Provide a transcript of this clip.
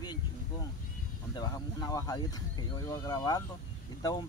Bien chingón, donde bajamos una bajadita que yo iba grabando y estaba un